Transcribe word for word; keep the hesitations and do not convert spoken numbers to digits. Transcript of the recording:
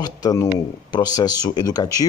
No processo educativo.